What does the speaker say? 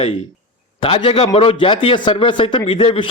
తాజాగా మరో జాతీయ సర్వే సైతం ఇదే విషయాన్ని.